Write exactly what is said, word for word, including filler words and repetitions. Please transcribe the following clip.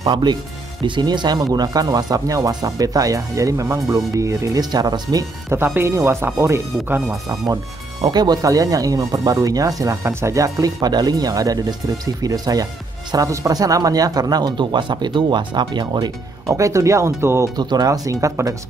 Public. Di sini saya menggunakan WhatsApp-nya WhatsApp Beta ya. Jadi memang belum dirilis secara resmi, tetapi ini WhatsApp ori, bukan WhatsApp mod. Oke, buat kalian yang ingin memperbaruinya, silahkan saja klik pada link yang ada di deskripsi video saya. seratus persen aman ya, karena untuk WhatsApp itu WhatsApp yang ori. Oke, itu dia untuk tutorial singkat pada kesempatan.